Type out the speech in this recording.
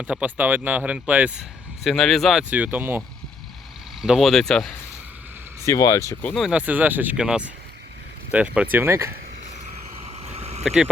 Поставити на Green Place сигналізацію, тому доводиться сівальщику. Ну і на СЗшечки у нас теж працівник. Такий.